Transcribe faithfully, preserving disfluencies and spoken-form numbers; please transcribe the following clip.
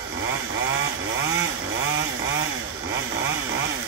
(no speech)